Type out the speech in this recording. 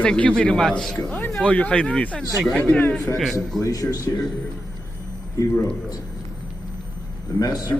Thank you very much for your kindness. Thank you. Describing the effects of glaciers here, he wrote, "The master